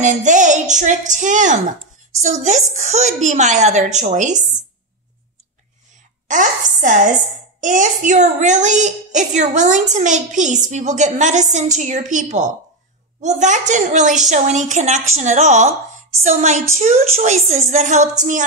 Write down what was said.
And they tricked him. So this could be my other choice. F says, if you're willing to make peace, we will get medicine to your people. Well, that didn't really show any connection at all. So my two choices that helped me